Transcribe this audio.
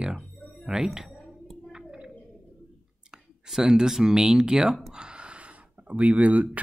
Right? So in this main gear, we will